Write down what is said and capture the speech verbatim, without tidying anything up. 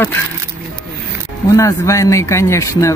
У нас войны, конечно,